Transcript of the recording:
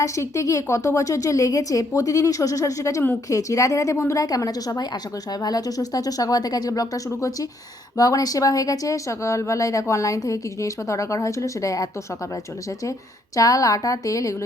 শিখতে গিয়ে কত বছর যে লেগেছে, প্রতিদিনই শ্বশুর শাশুড়ির কাছে মুখ খেয়েছি। রাধে রাধে বন্ধুরা, কেমন আছো সবাই? আশা করি সবাই ভালো আছো, সুস্থ আছো। সকাল থেকে আজকে ব্লগটা শুরু করছি। ভগবানের সেবা হয়ে গেছে। সকালবেলায় দেখো অনলাইন থেকে কিছু জিনিসপত্র অর্ডার করা হয়েছিল, সেটা এত সকালবেলা চলে এসেছে। চাল, আটা, তেল এগুলো।